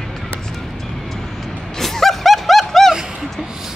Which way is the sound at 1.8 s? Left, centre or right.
Centre.